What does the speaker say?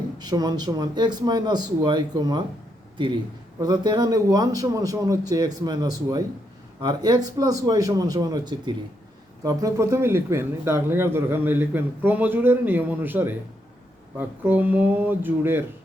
সমান সমান x minus y comma 3। অর্থাৎ এখানে ওয়ান সমান সমান হচ্ছে x minus Y আর x plus Y সমান সমান হচ্ছে 3। তো আপনি প্রথমে লিখবেন, দাগ লেখার দরকার নেই, লিখবেন ক্রমজোড়ের নিয়ম অনুসারে বা ক্রমজোড়ের।